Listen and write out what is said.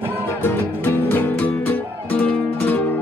(no speech)